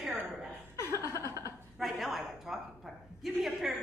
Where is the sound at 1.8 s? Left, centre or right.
Centre.